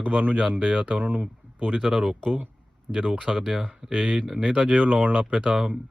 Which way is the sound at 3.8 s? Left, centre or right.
Centre.